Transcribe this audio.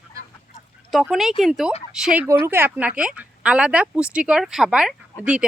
তখনই কিন্তু সেই গরুকে আপনাকে আলাদা পুষ্টিকর খাবার দিতে।